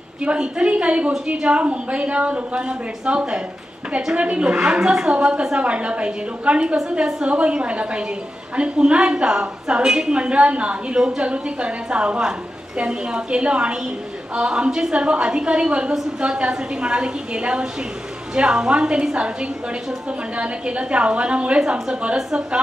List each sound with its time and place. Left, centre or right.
0.2 s a woman's voice: right
6.8 s a woman's voice: centre